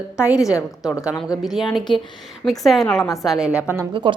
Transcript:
തൈര് ചേർത്ത് കൊടുക്കാം. നമുക്ക് ബിരിയാണിക്ക് മിക്സ് ചെയ്യാനുള്ള മസാലയില്ലേ, അപ്പം നമുക്ക് കുറച്ച്.